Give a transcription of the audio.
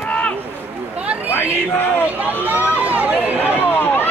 Vai, Nico!